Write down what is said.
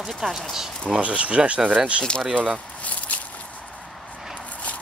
Wytarzać. Możesz wziąć ten ręcznik, Mariola.